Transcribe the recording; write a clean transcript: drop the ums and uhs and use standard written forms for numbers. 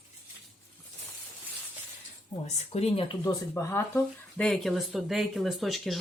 Ось, коріння тут досить багато, деякі листочки.